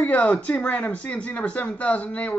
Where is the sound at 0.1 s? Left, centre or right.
Centre.